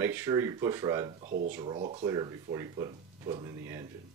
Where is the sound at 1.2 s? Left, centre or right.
Right.